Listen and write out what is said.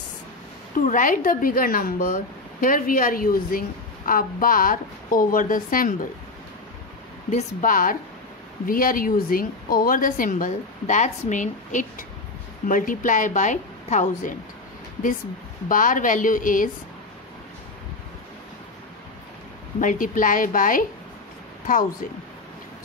To write the bigger number, here we are using a bar over the symbol. This bar we are using over the symbol, that's mean it multiply by 1000. This bar value is multiply by 1000.